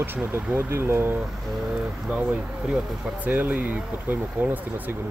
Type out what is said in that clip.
Točno dogodilo na ovoj privatnoj parceli i pod kojim okolnostima, sigurno.